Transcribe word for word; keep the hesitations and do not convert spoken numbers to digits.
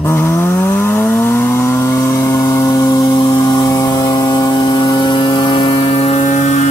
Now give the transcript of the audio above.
(no speech)